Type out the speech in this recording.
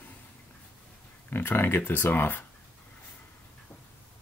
I'm going to try and get this off.